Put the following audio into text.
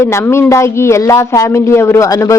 ನಮ್ಮಿಂದಾಗಿ ಎಲ್ಲ ಫ್ಯಾಮಿಲಿಯವರು.